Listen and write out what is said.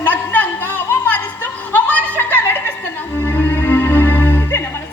నగ్నంగా అవమానిస్తూ అమానుషంగా నడిపిస్తున్నాం. ఇదేనా మన?